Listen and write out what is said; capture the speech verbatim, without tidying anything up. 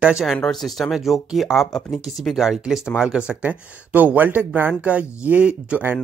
Touch Android system है जो कि आप अपनी किसी भी गाड़ी के लिए इस्तेमाल कर सकते हैं। तो वर्ल्डटेक ब्रांड का ये जो।